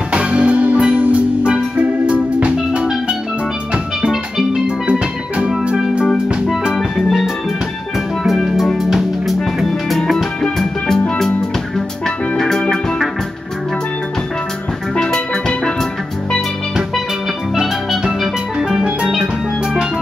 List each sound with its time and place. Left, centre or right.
0.1 s music: right
1.8 s music: right
2.4 s music: right
4.5 s music: right
6.7 s music: centre
9.9 s music: centre
12.4 s music: centre
15.0 s music: centre
18.2 s music: centre